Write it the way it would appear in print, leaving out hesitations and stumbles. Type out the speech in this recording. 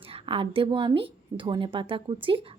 আর দেবো আমি ধনে পাতা কুচি।